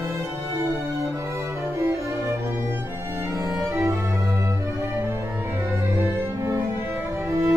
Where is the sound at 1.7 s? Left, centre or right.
Right.